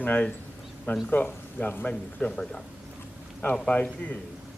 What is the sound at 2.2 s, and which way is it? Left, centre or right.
Speech, centre.